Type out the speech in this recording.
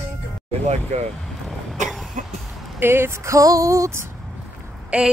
They like It's cold.